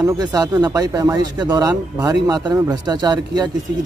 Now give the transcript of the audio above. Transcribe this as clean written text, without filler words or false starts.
के साथ में नपाई पैमाइश के दौरान भारी मात्रा में भ्रष्टाचार किया, किसी की।